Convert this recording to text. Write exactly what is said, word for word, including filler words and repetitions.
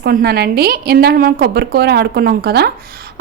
కుంటున్నానండి. ఇందాక మనం కొబ్బరి కూర ఆడుకున్నాం కదా.